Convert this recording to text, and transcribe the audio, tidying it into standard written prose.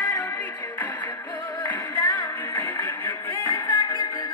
Don't beat you, won't you put 'em down? Since I kissed his